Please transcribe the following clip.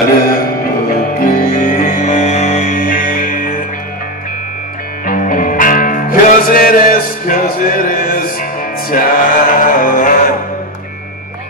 It will be. 'Cause it is time.